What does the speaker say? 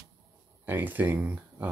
anything.